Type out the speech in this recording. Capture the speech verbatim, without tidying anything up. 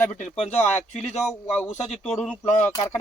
भेटेल. पण जो ॲक्च्युली जो ऊसाची तोडून प्ल- कारखाना.